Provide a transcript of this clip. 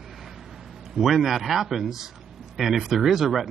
When that happens, and if there is a retinal